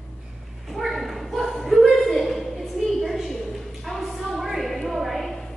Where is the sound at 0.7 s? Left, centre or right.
Centre.